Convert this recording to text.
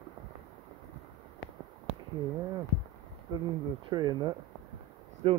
Yeah, stood under the tree and that. Still.